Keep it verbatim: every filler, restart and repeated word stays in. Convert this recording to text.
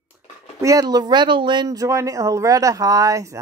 We had Loretta Lynn joining, Loretta High.